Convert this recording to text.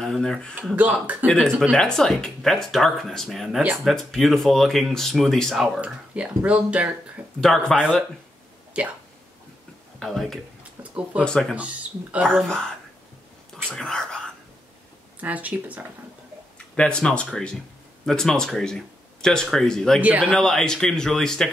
In there. Gunk. It is, but that's like, that's darkness, man. That's beautiful looking smoothie sour. Yeah, real dark. Dark violet. Yeah. I like it. Let's go for Looks like an Arvon. Looks like an Arvon. Not as cheap as Arvon. That smells crazy. That smells crazy. Just crazy. Like the vanilla ice cream's really sticking.